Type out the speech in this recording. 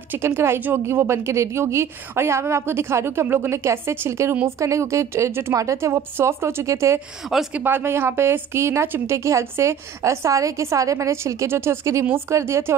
Chicken कढ़ाई जो होगी वो बन के रेडी होगी। और यहाँ पे मैं आपको दिखा रही हूँ कि हम लोगों ने कैसे छिलके रिमूव करने, क्योंकि जो टमाटर थे वो अब सॉफ्ट हो चुके थे। और उसके बाद मैं यहाँ पे इसकी ना चिमटे की हेल्प से सारे के सारे मैंने छिलके जो थे उसके रिमूव कर दिए थे।